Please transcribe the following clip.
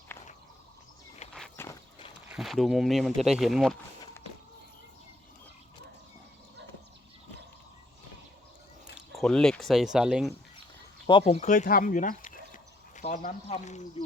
ดูมุมนี้มันจะได้เห็นหมด ขนเหล็กใส่ซาเล้ง เพราะผมเคยทำอยู่นะ ตอนนั้นทำอยู่